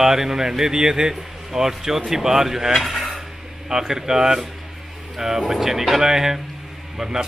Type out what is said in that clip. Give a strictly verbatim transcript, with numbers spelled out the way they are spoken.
बार इन्होंने अंडे दिए थे और चौथी बार जो है आखिरकार बच्चे निकल आए हैं, वरना।